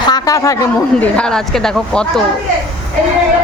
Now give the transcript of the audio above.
ফাঁকা থাকে মন্দির, আর আজকে দেখো কত।